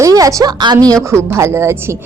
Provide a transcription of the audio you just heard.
আছো, আমিও খুব ভালো আছি।